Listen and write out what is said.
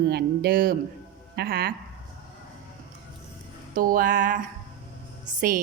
มือนเดิมนะคะ ตัว เศ